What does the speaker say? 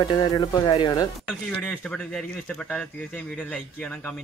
പറ്റുന്ന ഒരു എളുപ്പ കാര്യമാണ്. നിങ്ങൾക്ക് ഈ വീഡിയോ ഇഷ്ടപ്പെട്ടു വിചാരിക്കുന്നു. ഇഷ്ടപ്പെട്ടാൽ തീർച്ചയായും വീഡിയോ ലൈക്ക് ചെയ്യണം, കമന്റ്.